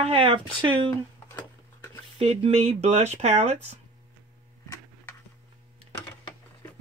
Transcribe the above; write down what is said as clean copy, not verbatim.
I have two Fit Me blush palettes.